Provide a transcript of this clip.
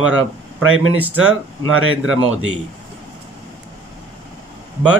Our Prime Minister Narendra Modi. But